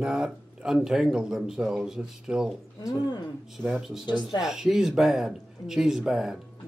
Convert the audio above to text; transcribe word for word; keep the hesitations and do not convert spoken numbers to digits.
Not untangled themselves. It's still Mm. Synapsis says, that. She's bad, she's bad.